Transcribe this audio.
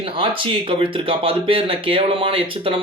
ஆட்சியை கவிழ்த்திருக்கு. அப்ப அது பேர் என்ன? கேவலமான எச்சத்தனமான.